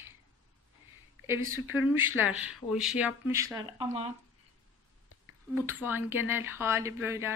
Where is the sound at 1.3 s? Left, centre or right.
Centre.